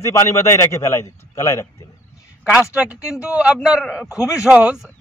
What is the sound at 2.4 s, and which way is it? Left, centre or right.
A man's voice, centre.